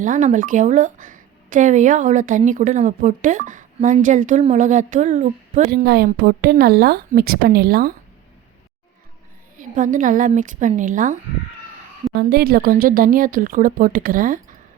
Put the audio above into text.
நம்மளுக்கு எவ்வளோ தேவையோ அவ்வளோ தண்ணி கூட நம்ம போட்டு மஞ்சள் தூள், மிளகாத்தூள், உப்பு, பெருங்காயம் போட்டு நல்லா மிக்ஸ் பண்ணிடலாம். இப்போ வந்து நல்லா மிக்ஸ் பண்ணிடலாம். நான் வந்து இதில் கொஞ்சம் தனியாத்தூள் கூட போட்டுக்கிறேன்.